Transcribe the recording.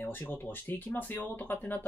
お仕事をしていきますよとかってなった。